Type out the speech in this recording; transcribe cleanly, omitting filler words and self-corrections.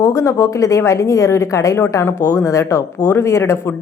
പോകുന്ന പോക്കിൽ ഇതേ വലിഞ്ഞു കയറി ഒരു കടയിലോട്ടാണ് പോകുന്നത് കേട്ടോ. പൂർവികരുടെ ഫുഡ്.